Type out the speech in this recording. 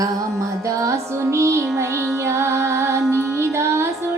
రామదాసు నీవయ్యా నీ దాసుడు.